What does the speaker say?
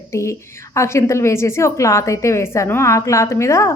అక్షింతలు వేసేసి ఒక క్లాత్ అయితే వేసాను. ఆ క్లాత్ మీద.